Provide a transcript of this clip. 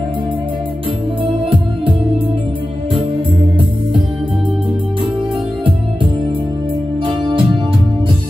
(no speech)